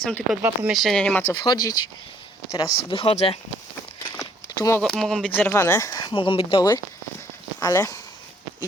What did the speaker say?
Są tylko dwa pomieszczenia, nie ma co wchodzić. Teraz wychodzę. Tu mogą być zerwane, mogą być doły, ale.